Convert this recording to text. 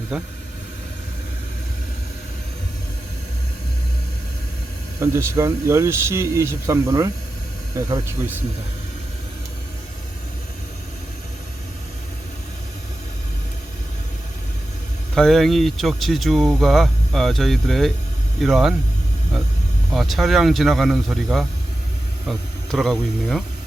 현재 시간 10시 23분을 가리키고 있습니다. 다행히 이쪽 지주가 저희들의 이러한 차량 지나가는 소리가 들어가고 있네요.